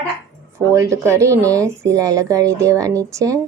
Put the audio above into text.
Fold કરીને સિલાઈ લગાડી દેવાની છે.